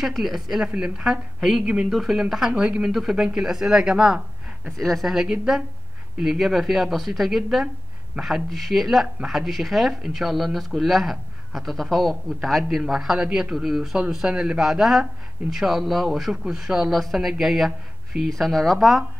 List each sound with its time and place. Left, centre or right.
0.0 s speech: centre
0.7 s a woman's voice: centre
1.6 s speech: right
1.9 s a woman's voice: centre
2.5 s speech: right
2.8 s a woman's voice: centre
4.7 s a woman's voice: centre